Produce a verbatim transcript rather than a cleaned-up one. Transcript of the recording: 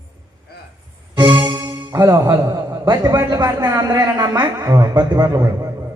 Hello hello, భక్తి పాటలు పాడుతున్నాను, అందరేనమ్మా. ఆ, భక్తి పాటలు పాడు.